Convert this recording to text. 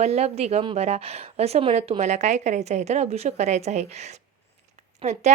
वल्लभ दिगंबरा असं म्हणत तुम्हाला काय करायचं आहे तर अभिषेक करायचा आहे. त्या.